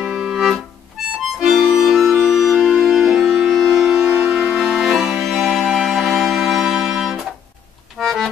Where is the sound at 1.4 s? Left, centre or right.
Centre.